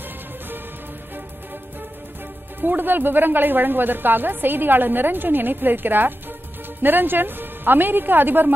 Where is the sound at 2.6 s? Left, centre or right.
Right.